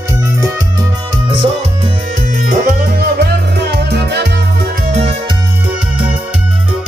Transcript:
Eso.